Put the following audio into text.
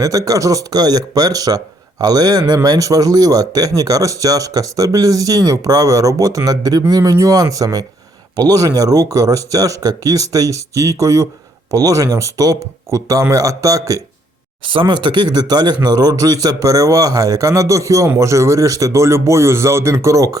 Не така жорстка, як перша, але не менш важлива: техніка, розтяжка, стабілізаційні вправи, робота над дрібними нюансами, положення рук, розтяжка кистей, стійкою, положенням стоп, кутами атаки. Саме в таких деталях народжується перевага, яка на дохьо може вирішити долю бою за один крок.